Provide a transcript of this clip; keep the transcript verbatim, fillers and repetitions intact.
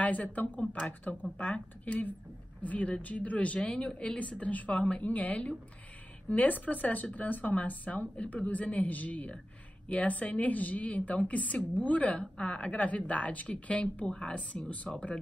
É tão compacto, tão compacto, que ele vira de hidrogênio, ele se transforma em hélio. Nesse processo de transformação, ele produz energia. E essa energia, então, que segura a, a gravidade, que quer empurrar assim o Sol para